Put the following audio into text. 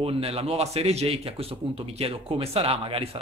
Con la nuova serie J, che a questo punto mi chiedo come sarà, magari sarà.